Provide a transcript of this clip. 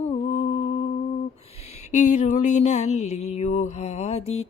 ಇರುಳಿನಲ್ಲಿಯೂ ಹಾದಿ.